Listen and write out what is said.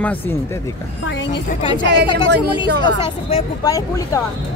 Más sintética. Vaya, en esta cancha es bonito, o sea, se puede ocupar, es pública, va.